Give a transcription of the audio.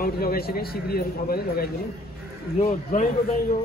औँठी लगाइसके सिक्रीहरू छ भने लगाइदिनु। यो ज्वाइँको चाहिँ यो।